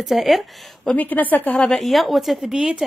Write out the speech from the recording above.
ستائر ومكنسة كهربائية وتثبيت.